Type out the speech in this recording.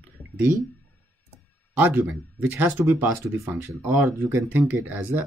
The argument which has to be passed to the function, or you can think it as a